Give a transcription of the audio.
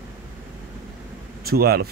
2 out of